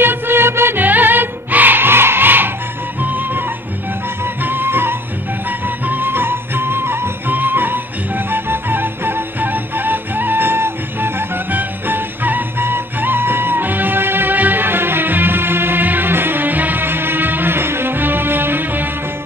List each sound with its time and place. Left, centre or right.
0.0 s music: right